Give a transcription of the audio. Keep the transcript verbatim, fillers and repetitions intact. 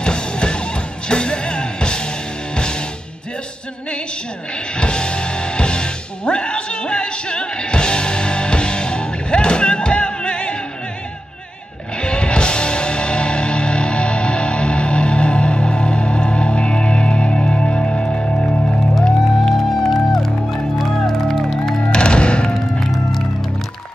To that destination, reservation, heaven help me.